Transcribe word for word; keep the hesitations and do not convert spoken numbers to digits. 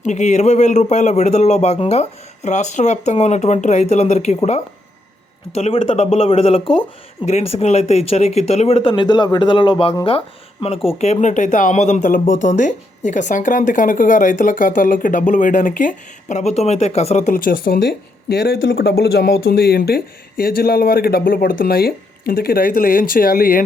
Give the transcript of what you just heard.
ఇక ఇరవై వేల రూపాయల విడుదలలో భాగంగా రాష్ట్ర వ్యాప్తంగా ఉన్నటువంటి రైతులందరికీ కూడా తొలి విడత డబ్బుల విడుదలకు గ్రీన్ సిగ్నల్ అయితే ఇచ్చారు. ఇక తొలి విడత నిధుల విడుదలలో భాగంగా మనకు కేబినెట్ అయితే ఆమోదం తెలపబోతోంది. ఇక సంక్రాంతి కానుకగా రైతుల ఖాతాల్లోకి డబ్బులు వేయడానికి ప్రభుత్వం అయితే కసరత్తులు చేస్తుంది. ఏ రైతులకు డబ్బులు జమ అవుతుంది, ఏంటి, ఏ జిల్లాల వారికి డబ్బులు పడుతున్నాయి, ఇంతకీ రైతులు ఏం చేయాలి, ఏంటి?